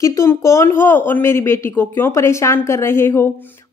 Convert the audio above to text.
कि तुम कौन हो और मेरी बेटी को क्यों परेशान कर रहे हो।